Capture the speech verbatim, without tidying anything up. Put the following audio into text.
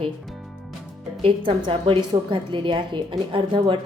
एक चमचा बडीसोप घातलेली आहे आणि अर्धवट.